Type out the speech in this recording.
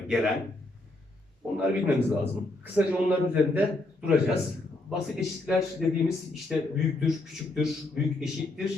Gelen. Onları bilmemiz lazım. Kısaca onların üzerinde duracağız. Basit eşitlikler dediğimiz işte büyüktür, küçüktür, büyük eşittir.